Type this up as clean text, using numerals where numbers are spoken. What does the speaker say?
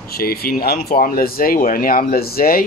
شايفين أنفه عامله إزاي وعينيه عامله إزاي.